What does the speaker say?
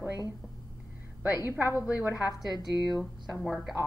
But you probably would have to do some work.